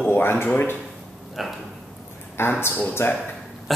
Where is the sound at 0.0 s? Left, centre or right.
Left.